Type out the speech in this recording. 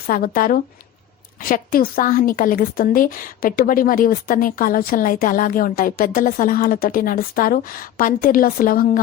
సాగుతారు. శక్తి ఉత్సాహాన్ని కలిగిస్తుంది. పెట్టుబడి మరియు విస్తరణ యొక్క ఆలోచనలు అయితే అలాగే ఉంటాయి. పెద్దల సలహాలతోటి నడుస్తారు. పనితీరులో సులభంగా.